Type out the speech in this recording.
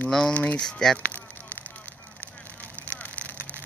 Lonely step.